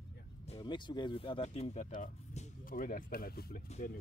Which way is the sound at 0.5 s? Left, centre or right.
Centre.